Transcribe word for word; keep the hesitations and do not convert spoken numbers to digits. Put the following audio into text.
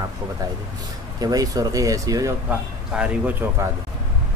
आपको बताई थी कि भाई सुर्खी ऐसी हो जो कारी को चौंका दे।